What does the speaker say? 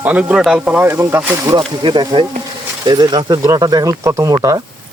অনেকগুলো ডালপালা এবং গাছের গোড়া থেকে দেখাই, এই যে গাছের গোড়াটা দেখেন কত মোটা।